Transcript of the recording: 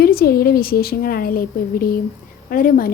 ഈ ഒരു ചെടിയുടെ വിശേഷങ്ങളാണല്ലേ ഇപ്പോൾ ഇവിടെയും വളരെ.